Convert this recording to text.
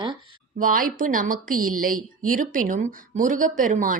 வாய்ப்பு நமக்கு இல்லை. இருப்பினும் முருகப்பெருமானை.